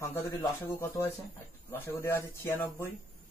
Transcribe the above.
সংখ্যা দুটির লসাগু কত আছে? লসাগু দেওয়া আছে 96।